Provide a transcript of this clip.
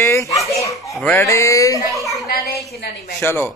Ready, चलो।